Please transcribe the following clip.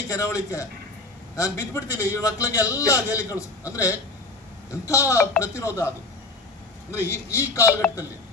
ಕೆರೆ ಒಳಕ್ಕೆ, ನಾನು ಬಿದ್ದುಬಿಡ್ತೀನಿ, ಈ ಮಕ್ಕಳಿಗೆ ಎಲ್ಲ ಜೈಲಿಗೆ ಕಳಿಸು. ಅಂದರೆ ಎಂಥ ಪ್ರತಿರೋಧ ಅದು. ಅಂದರೆ ಈ ಕಾಲಘಟ್ಟದಲ್ಲಿ.